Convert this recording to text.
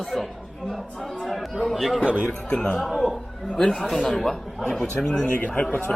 얘기가 왜 이렇게 끝나? 왜 이렇게 끝나는 거야? 니 뭐 재밌는 얘기 할 것처럼.